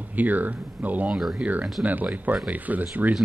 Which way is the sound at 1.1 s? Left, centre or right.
Centre.